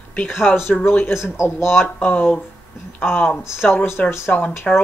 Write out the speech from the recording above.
because there really isn't a lot of sellers that are selling tarot.